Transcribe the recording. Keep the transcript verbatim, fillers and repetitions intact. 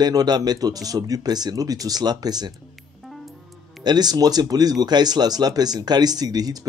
Learn other method to subdue person, no be to slap person. Any small thing, police go carry slap slap person, carry stick dey hit.